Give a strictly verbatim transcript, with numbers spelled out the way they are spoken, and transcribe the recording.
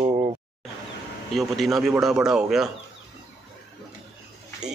यो पुदीना भी बड़ा बड़ा हो गया।